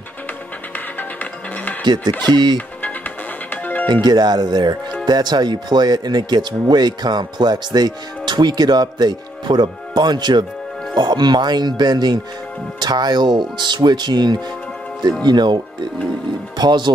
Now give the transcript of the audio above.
Get the key and get out of there. That's how you play it, and it gets way complex. They tweak it up. They put a bunch of mind-bending tile switching, you know, puzzles.